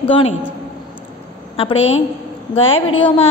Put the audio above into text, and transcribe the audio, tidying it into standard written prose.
ગણિત. આપણે ગયા વિડીયોમાં